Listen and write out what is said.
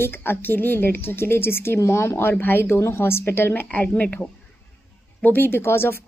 एक अकेली लड़की के लिए जिसकी मॉम और भाई दोनों हॉस्पिटल में एडमिट हो, वो भी because of.